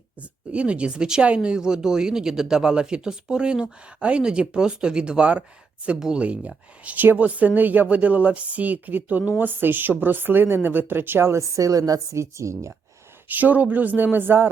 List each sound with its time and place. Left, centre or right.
0.2 s speech: centre; by 11.4 s right
11.5 s a woman's voice: right
13.2 s speech: right